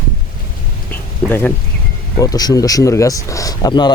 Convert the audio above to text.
দেখেন কত সুন্দর সুন্দর গাছ। আপনারা।